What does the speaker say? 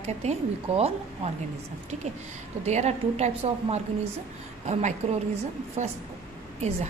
कहते हैं? We call organism. ठीक है, तो there are two types of micro organism. First is